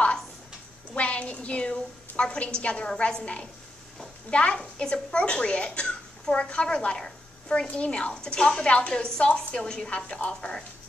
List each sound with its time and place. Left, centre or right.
0.9 s a woman's voice: left